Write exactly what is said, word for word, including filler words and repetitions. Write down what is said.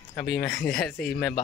अभी मैं जैसे ही मैं।